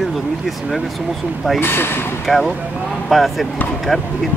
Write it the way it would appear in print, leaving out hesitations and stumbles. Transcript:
Del 2019 somos un país certificado para certificar.